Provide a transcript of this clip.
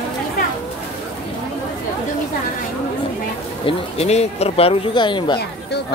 Bisa. Itu bisa. Ini terbaru juga ini, Mbak. Ya, itu.